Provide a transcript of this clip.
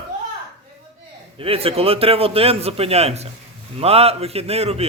Дивіться, коли 3 в 1, зупиняємося. На вихідний рубіж.